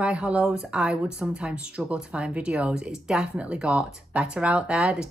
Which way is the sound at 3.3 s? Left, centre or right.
Right.